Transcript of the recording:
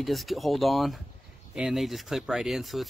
Just hold on and they just clip right in, so it's